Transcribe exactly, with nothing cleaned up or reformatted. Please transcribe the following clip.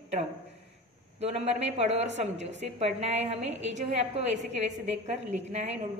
Trunk. दो number में पढ़ो और समझो, सिर्फ पढ़ना है हमें। ये जो है आपको वैसे के वैसे देखकर लिखना है नोटबुक।